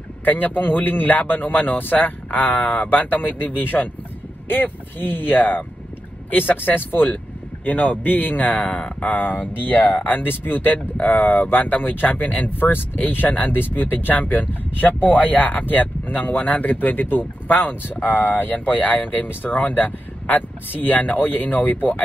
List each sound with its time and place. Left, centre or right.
0.2 s speech: left
8.5 s speech: left
9.0 s speech: left